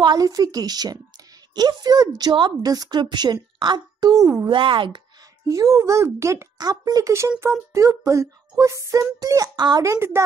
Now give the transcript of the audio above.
Qualification. If your job description are too vague, you will get application from people who simply aren't the